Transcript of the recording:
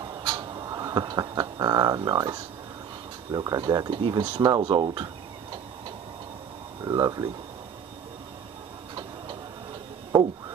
Nice. Look at that. It even smells old. Lovely. Oh.